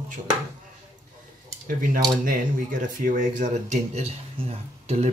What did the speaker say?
Every now and then we get a few eggs that are dinted. You know,